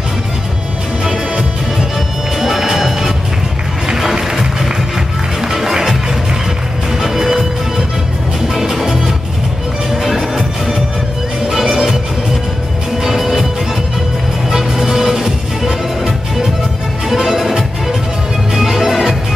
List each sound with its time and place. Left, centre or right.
2.3 s music: centre
7.0 s music: centre
13.0 s music: centre
14.5 s music: centre
17.1 s music: centre